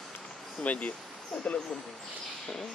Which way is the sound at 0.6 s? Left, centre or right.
Left.